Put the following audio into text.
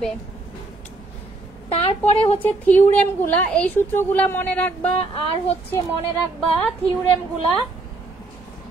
তারপরে হচ্ছে থিওরেম গুলা, এই সূত্রগুলা মনে রাখবা, আর হচ্ছে মনে রাখবা থিওরেম গুলা।